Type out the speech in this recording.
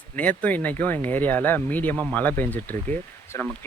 நேற்றும் இன்றைக்கும் எங்கள் ஏரியாவில் மீடியமாக மழை பெஞ்சிட்ருக்கு. ஸோ நம்ம